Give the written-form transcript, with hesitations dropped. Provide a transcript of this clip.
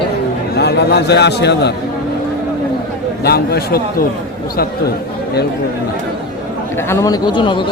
লালটা দাম চাই 80,000, দাম কয় 70, 75, এর উপর না। এটা আনুমানিক ওজন হবে?